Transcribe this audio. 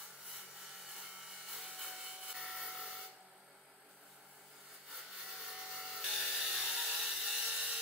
(no speech)